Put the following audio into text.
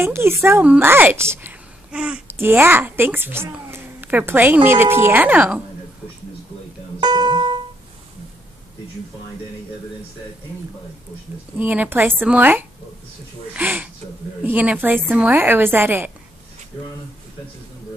Thank you so much. Yeah, thanks for playing me the piano. Did you find any evidence that anybody pushed Miss You gonna play some more? Well, the situation is itself very You gonna play some more, or was that it? Your Honor, defense is number